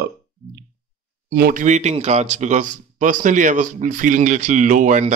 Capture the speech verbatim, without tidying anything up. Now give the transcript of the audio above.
motivating cards, because personally I was feeling a little low and